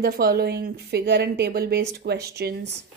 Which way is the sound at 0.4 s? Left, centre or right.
Right.